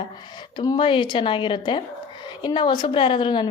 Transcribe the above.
ತುಂಬ ಚೆನ್ನಾಗಿರುತ್ತೆ. ಇನ್ನು ಹೊಸಬ್ರು ಯಾರಾದರೂ ನನ್ನ